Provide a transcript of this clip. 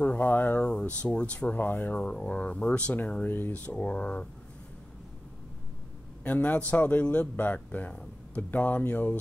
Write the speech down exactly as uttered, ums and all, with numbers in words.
For hire or swords for hire or mercenaries or, and that's how they lived back then. The daimyos.